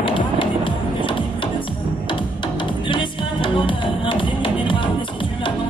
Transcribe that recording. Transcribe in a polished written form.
Ne laisse pas ton odeur imprégner mes draps, et si tu m'abandonnes.